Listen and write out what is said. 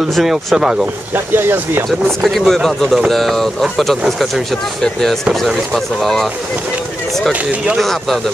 Olbrzymią przewagą. Ja zwijam. No, skoki były bardzo dobre, od początku skoczy mi się tu świetnie, skocznia mi spasowała. Skoki no naprawdę.